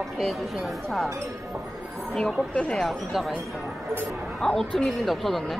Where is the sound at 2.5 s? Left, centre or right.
Centre.